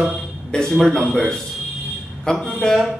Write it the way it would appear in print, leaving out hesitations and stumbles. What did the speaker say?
Decimal numbers. Computer.